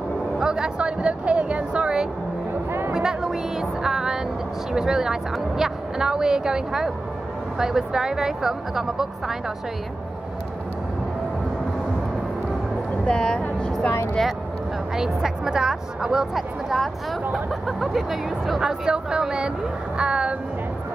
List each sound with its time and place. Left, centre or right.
0.4 s speech: centre
13.0 s speech: centre
15.0 s speech: centre